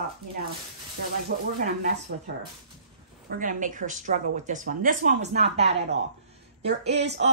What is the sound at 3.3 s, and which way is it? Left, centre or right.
Speech, right.